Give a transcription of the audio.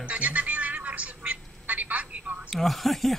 Itu aja tadi Lili baru submit tadi pagi kalau nggak salah. Oh iya.